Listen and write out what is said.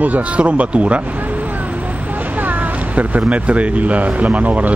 Strombatura per permettere la manovra.